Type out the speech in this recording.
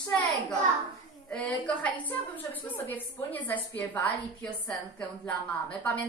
Kochani, chciałabym, żebyśmy sobie wspólnie zaśpiewali piosenkę dla mamy.